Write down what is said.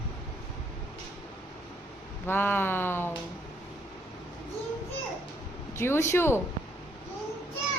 Wow, juice.